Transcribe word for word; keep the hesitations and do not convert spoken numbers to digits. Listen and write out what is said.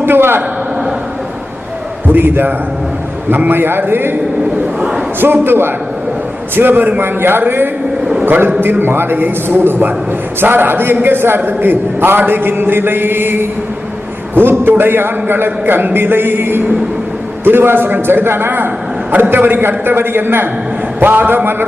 சூட்டுவார். புரியுதா? நம்ம யாரு? சூட்டுவார். சிவபெருமான் யாரு? கழுத்தில் மாலையை சூடுவார். சார் அது எங்க சார் இருக்கு? ஆடுகின்றிலை கூத்துடையான்களுக்கு அன்பிலை. திருவாசகம் சரிதானா? அடுத்த வரிக்கு அடுத்த வரி என்ன? பாதமலர்.